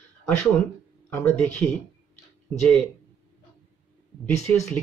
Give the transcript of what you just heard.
আসুন আমরা দেখি যে বিসিএস।